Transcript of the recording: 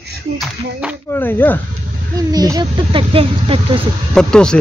पढ़ना है क्या? नहीं, मेरे ऊपर पत्ते, पत्तों से। पत्तों से।